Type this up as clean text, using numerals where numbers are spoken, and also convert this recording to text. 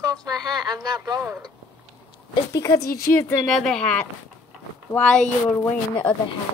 Off my hat, I'm not bald. It's because you choose another hat while you were wearing the other hat.